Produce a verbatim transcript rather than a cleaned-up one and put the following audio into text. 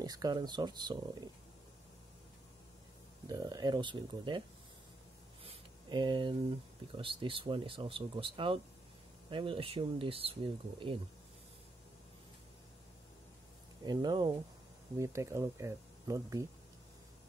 Is current source, so the arrows will go there. And because this one is also goes out, I will assume this will go in. And now we take a look at node B.